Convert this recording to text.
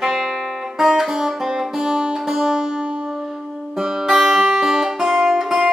(no speech)